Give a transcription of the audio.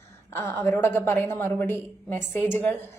അവരോടൊക്കെ പറയുന്ന മറുപടി മെസ്സേജുകൾ.